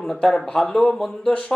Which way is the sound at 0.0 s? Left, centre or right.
Centre.